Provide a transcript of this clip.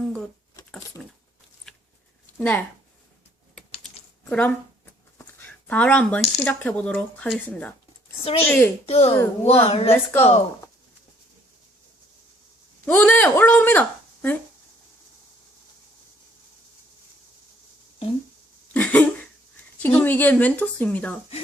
것 같습니다. 네. 그럼 바로 한번 시작해 보도록 하겠습니다. 3, 2, 1, let's go. 오, 네! 올라옵니다! 네? 응? 지금 이게 멘토스입니다.